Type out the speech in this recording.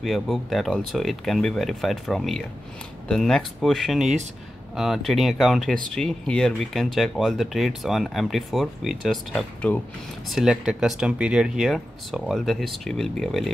We have booked, that also it can be verified from here. The next portion is trading account history. Here we can check all the trades on MT4. We just have to select a custom period here, so all the history will be available.